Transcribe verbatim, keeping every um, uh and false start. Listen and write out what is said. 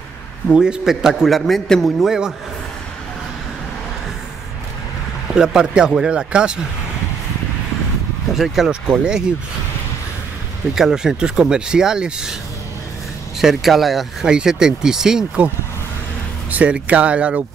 Muy espectacularmente, muy nueva. La parte de afuera de la casa. Está cerca de los colegios, cerca de los centros comerciales, cerca a la I setenta y cinco, cerca al aeropuerto.